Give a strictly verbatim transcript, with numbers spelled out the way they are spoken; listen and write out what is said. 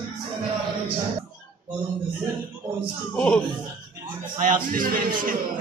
Balon gazı. Hayatımda hiç böyle bir şey.